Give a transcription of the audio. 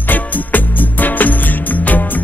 (no speech)